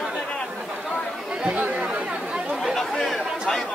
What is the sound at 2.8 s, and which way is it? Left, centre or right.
Chatter, centre.